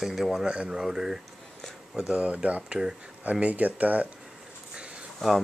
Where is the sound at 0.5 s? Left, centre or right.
Centre; by 4.1 s right.